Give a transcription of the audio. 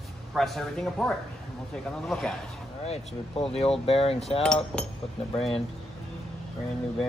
Press everything apart and we'll take another look at it. All right, so we pulled the old bearings out, putting the brand new bearings.